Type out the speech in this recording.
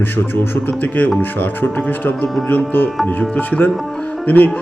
1964 থেকে 1968 খ্রিস্টাব্দ পর্যন্ত নিযুক্ত ছিলেন। তিনি।